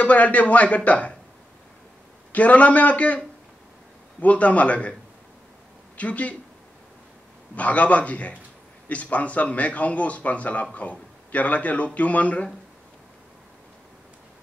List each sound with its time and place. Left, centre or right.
0.0 s speech: left
2.3 s speech: left
4.2 s speech: left
5.9 s a man's voice: left
7.5 s speech: left